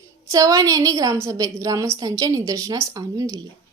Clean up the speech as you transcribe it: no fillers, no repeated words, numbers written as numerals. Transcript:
चव्हाण यांनी ग्रामसभेत ग्रामस्थांच्या निदर्शनास आणून दिले.